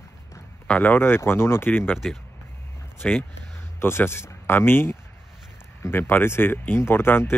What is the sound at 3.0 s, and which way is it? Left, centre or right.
Speech, centre.